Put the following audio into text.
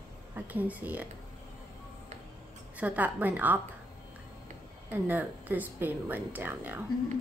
I can see it. So that went up and this beam went down now.